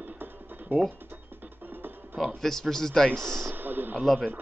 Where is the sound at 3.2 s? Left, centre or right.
Right.